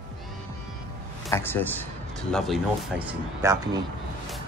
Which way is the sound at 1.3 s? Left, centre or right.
Centre.